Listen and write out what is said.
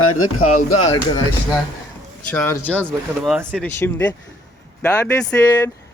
Nerede kaldı arkadaşlar? Çağıracağız bakalım Aseri şimdi. Neredesin?